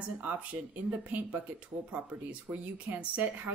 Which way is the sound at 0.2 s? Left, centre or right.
Right.